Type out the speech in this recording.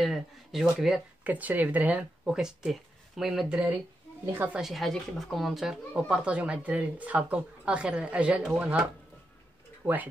جوا كبير كتشريه بدرهم وكتديه. المهم الدراري اللي خاصها شي حاجة يكتبها في commentaire وبارطاجيو مع الدراري صحابكم. آخر أجل هو نهار واحد.